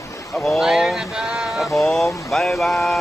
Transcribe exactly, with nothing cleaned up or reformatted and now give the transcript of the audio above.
ครับผม ครับผม bye bye.